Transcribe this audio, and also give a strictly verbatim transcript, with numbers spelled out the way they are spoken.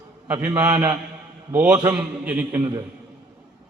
അഭിമാന ബോധം ജനിക്കുന്നത്.